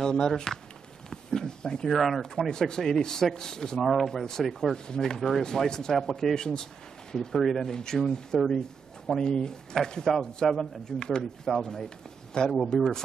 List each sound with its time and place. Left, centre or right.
0.0 s a man's voice: centre
1.9 s a man's voice: centre; by 12.5 s left